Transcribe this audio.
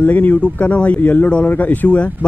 लेकिन यूट्यूब का ना भाई येलो डॉलर का इशू है।